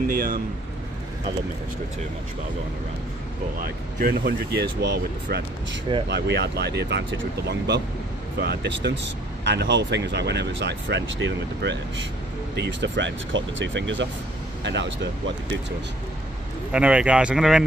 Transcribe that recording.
The I love my history too much, but I'll go on a rant. But like during the 100 Years' War with the French, like we had like the advantage with the longbow for our distance, and the whole thing was like whenever it was like French dealing with the British, they used to threaten to cut the two fingers off, and that was what they did to us. Anyway, guys, I'm going to end.